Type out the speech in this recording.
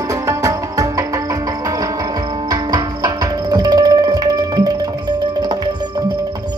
(no speech)